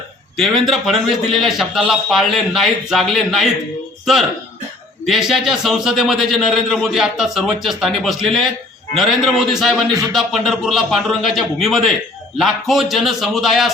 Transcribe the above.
देवेंद्र फडणवीस दिलेल्या शब्दाला पाळले नाहीत, जागले नाहीत, तर देशाच्या संसदेमध्ये जे नरेंद्र मोदी आता सर्वोच्च स्थानी बसलेले आहेत, नरेंद्र मोदी साहेबांनी सुद्धा पंढरपूरला पांडुरंगाच्या भूमीमध्ये लाखो जनसमुदाया.